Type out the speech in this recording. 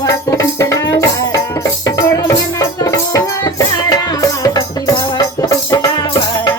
सुटला वारा, थोडा मनाचा मोह सारा, भक्तिभावाचा सुटला वारा.